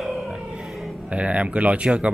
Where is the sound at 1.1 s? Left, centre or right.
Right.